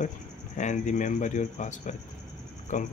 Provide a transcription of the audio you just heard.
And remember your password.